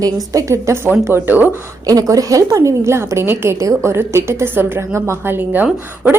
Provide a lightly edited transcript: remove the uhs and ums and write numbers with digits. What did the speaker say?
இன்ஸ்பெக்டர்கிட்ட phone போட்டு எனக்கு ஒரு ஹெல்ப் பண்ணுவீங்களா அப்படின்னு கேட்டு ஒரு திட்டத்தை சொல்கிறாங்க மகாலிங்கம். உடனே.